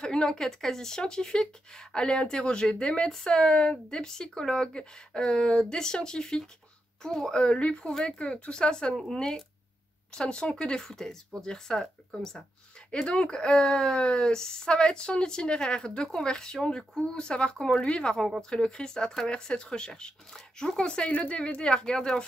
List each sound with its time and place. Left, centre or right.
0.0 s speech: centre
12.9 s speech: centre